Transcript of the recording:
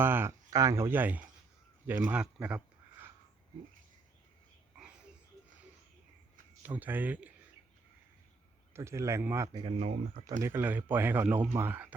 ว่าก้านเขาใหญ่ ใหญ่มากนะครับ ต้องใช้ แรงมากในการโน้มนะครับ ตอนนี้ก็เลยปล่อยให้เขาโน้มมา